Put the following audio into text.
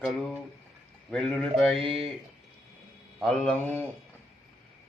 వెల్లుల్లిపాయి, అల్లము.